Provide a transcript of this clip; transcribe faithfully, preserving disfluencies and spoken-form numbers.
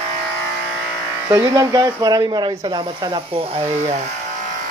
So yun lang guys, maraming maraming salamat. Sana po ay uh,